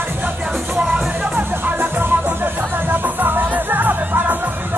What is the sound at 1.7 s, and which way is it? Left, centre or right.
Music, right.